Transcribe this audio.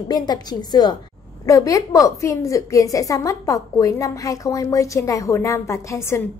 Biên tập chỉnh sửa. Được biết, bộ phim dự kiến sẽ ra mắt vào cuối năm 2020 trên đài Hồ Nam và Tencent.